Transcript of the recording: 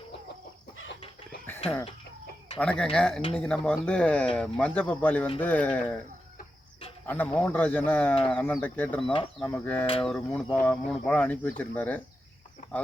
வணக்கங்க. இன்றைக்கி நம்ம வந்து மஞ்சள் பப்பாளி வந்து அண்ணன் மோகன்ராஜ் அண்ணன்ட்ட கேட்டிருந்தோம். நமக்கு ஒரு மூணு பழம் அனுப்பி வச்சுருந்தாரு.